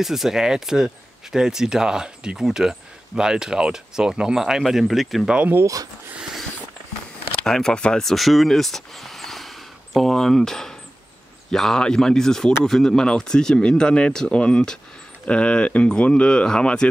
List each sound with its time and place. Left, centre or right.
0.0 s speech: centre
7.4 s speech: centre
8.0 s speech: centre